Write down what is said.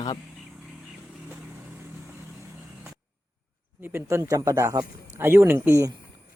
ครับ นี่เป็นต้นจำปาดะครับ อายุ1 ปี